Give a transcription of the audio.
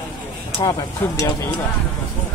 ก็แบบครึ่งเดียวมีป่ะ